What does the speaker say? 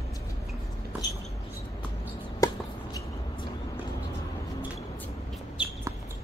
(no speech)